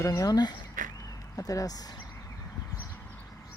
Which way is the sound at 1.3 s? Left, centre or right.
Left.